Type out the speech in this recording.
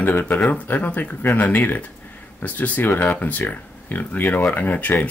Of it, but I don't think we're going to need it. Let's just see what happens here. You know what? I'm going to change.